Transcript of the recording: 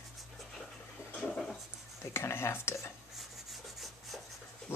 They kind of have to